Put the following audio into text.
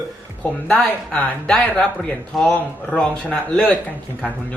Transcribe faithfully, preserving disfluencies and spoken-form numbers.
ผมได้อ่าได้รับเหรียญทองรองชนะเลิศการแข่งขันหุ่นยนต์